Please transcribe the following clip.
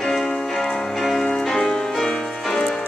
(no speech)